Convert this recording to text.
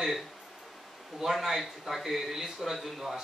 Overnight তাকে release করার জন্য।